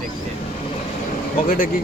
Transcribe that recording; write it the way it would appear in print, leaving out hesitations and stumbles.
পকেটে কি?